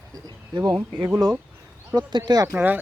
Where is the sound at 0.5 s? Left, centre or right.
Right.